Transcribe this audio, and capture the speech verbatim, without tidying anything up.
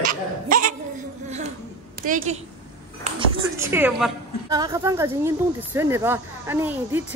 떼기. 제발. 아 가장 가진 인동도 쇠내가 아니 니.